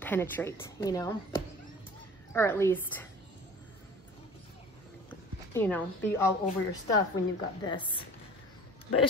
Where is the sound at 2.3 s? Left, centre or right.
Centre.